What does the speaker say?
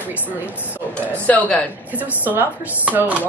Recently, it's so good. So good. Because it was sold out for so long.